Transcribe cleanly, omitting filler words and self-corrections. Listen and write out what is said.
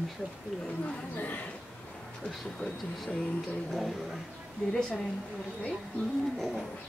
सबैलाई कस्तो कस्तो षड्यन्त्र गरेको। धेरै षड्यन्त्र गरेको है।